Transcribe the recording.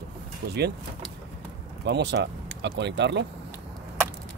Pues bien, vamos a conectarlo.